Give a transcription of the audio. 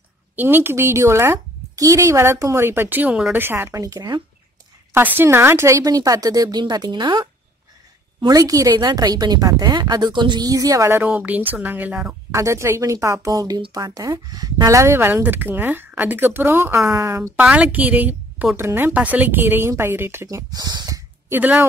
இன்னைக்கு வீடியோவில் கீரை வளர்ப்பு முறை பற்றி உங்களோட ஷேர் பண்ணிக்கிறேன். ஃபஸ்ட்டு நான் ட்ரை பண்ணி பார்த்தது அப்படின்னு பார்த்தீங்கன்னா முளைக்கீரை தான் ட்ரை பண்ணி பார்த்தேன். அது கொஞ்சம் ஈஸியாக வளரும் அப்படின்னு சொன்னாங்க எல்லாரும். அதை ட்ரை பண்ணி பார்ப்போம் அப்படின்னு பார்த்தேன். நல்லாவே வளர்ந்துருக்குங்க. அதுக்கப்புறம் பாலக்கீரை போட்டிருந்தேன், பசலைக்கீரையும் பயிரிட்டிருக்கேன். இதெல்லாம்.